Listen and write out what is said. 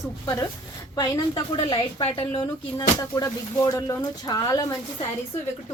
Super. పైనంతా కూడా light pattern లోను, కిందంతా కూడా బిగ్ బోర్డర్ లోను చాలా మంచి శారీస్. ఇవి.